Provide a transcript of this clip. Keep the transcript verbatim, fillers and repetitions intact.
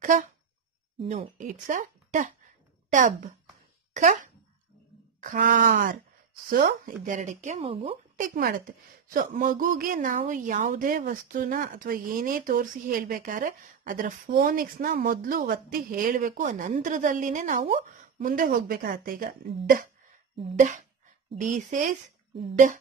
ಕ, no, it's a ಟ, tub. ಕ, ಕಾರ್. ಸೊ ಇದೆರಡಕ್ಕೆ ಮಗು ಟಿಕ್ ಮಾಡುತ್ತೆ. ಸೊ ಮಗುಗೆ ನಾವು ಯಾವುದೇ ವಸ್ತುನ ಅಥವಾ ಏನೇ ತೋರಿಸಿ ಹೇಳ್ಬೇಕಾದ್ರೆ ಅದರ ಫೋನಿಕ್ಸ್ನ ಮೊದಲು ಒತ್ತಿ ಹೇಳಬೇಕು, ನಂತರದಲ್ಲಿನೇ ನಾವು ಮುಂದೆ ಹೋಗ್ಬೇಕಾಗತ್ತೆ. ಈಗ ಡ, ಡ, ಡಿ ಸೇಸ್ ಡ.